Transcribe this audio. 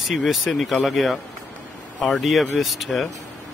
इसी वेस्ट से निकाला गया RDF waste है।